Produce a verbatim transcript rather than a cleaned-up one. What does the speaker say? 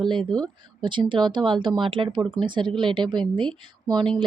లేదు. వచ్చిన తర్వాత వాళ్ళతో మాట్లాడి పడుకునేసరికి లేట్ అయిపోయింది. మార్నింగ్.